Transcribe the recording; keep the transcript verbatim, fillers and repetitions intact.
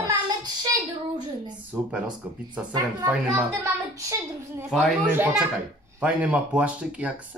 Mamy trzy drużyny. Super, Osko, pizza z serem, Tak fajny ma... naprawdę mamy trzy drużyny. Fajny, Drużyna poczekaj. Fajny ma płaszczyk jak ser.